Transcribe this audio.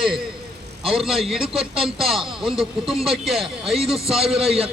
ಅವ್ರನ್ನ ಹಿಡ್ಕೊಟ್ಟಂತ ಒಂದು ಕುಟುಂಬಕ್ಕೆ 5,000.